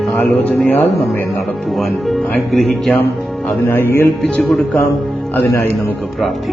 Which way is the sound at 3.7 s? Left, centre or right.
Left.